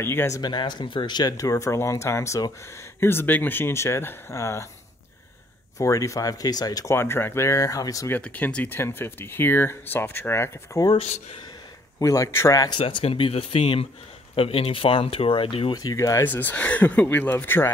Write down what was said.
You guys have been asking for a shed tour for a long time, so here's the big machine shed. 485 Case IH Quadtrac there. Obviously, we got the Kinze 1050 here. Soft track, of course. We like tracks. That's going to be the theme of any farm tour I do with you guys, is we love tracks.